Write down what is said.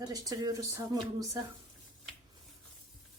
Karıştırıyoruz hamurumuza.